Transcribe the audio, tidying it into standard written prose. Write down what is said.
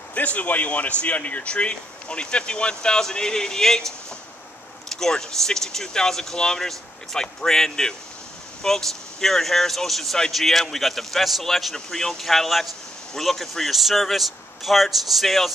This is what you want to see under your tree. Only 51,888. Gorgeous. 62,000 kilometers. It's like brand new. Folks, here at Harris Oceanside GM, we got the best selection of pre-owned Cadillacs. We're looking for your service, parts, sales.